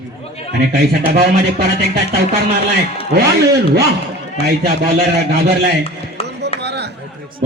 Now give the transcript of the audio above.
आणि काहीशा दबावामध्ये परत एकदा चौकार मारलाय. वा नयन वा. काहीचा बॉलर घाबरलाय.